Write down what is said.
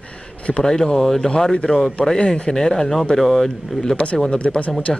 Que por ahí los árbitros, por ahí es en general, ¿no? Pero lo pasa cuando te pasan muchas